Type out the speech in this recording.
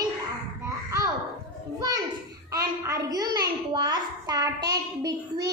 Of the house. Once an argument was started between.